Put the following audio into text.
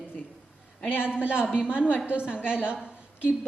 आणि आज मला अभिमान वाटतो सांगायला की.